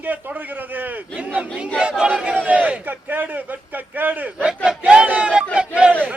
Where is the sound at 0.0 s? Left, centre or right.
Right.